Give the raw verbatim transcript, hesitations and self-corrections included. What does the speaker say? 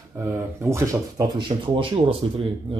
უხეშად დათვლის შემთხვევაში ორას ლიტრი.